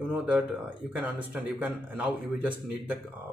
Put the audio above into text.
You know that you can understand, you can now you just need the